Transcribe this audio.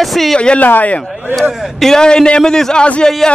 Siiyo yalahaayeen. Ilaahay nicmadiis Aasiya iyo.